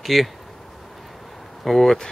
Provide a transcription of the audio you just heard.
Вот.